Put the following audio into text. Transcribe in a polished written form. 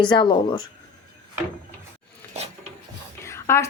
Gözəl olur.